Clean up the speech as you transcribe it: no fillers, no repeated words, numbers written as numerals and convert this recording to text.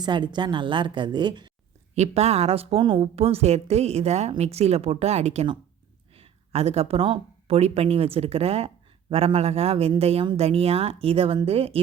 அடித்தா நல்லா இருக்காது. இப்போ அரை ஸ்பூன் உப்பும் சேர்த்து இதை மிக்சியில் போட்டு அடிக்கணும். அதுக்கப்புறம் பொடி பண்ணி வச்சுருக்கிற வரமிளகா, வெந்தயம், தனியா இதை வந்து.